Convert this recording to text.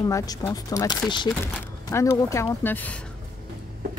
Tomates, je pense, tomates séchées, 1,49 €.